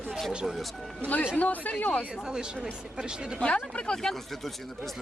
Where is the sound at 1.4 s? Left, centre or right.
Left.